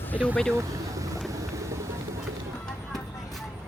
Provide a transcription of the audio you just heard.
ไปดูไปดู